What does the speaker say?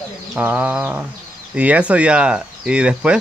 Ah, y eso ya, ¿y después?